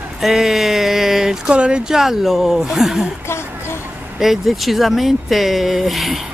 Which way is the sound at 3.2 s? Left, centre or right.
Left.